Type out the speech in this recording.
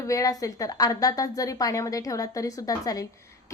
वेळ असेल तर अर्धा तास जरी पाण्यामध्ये ठेवला तरी सुद्धा चालेल.